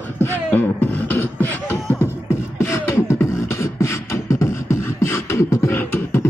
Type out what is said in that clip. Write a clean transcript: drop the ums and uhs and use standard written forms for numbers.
Oh.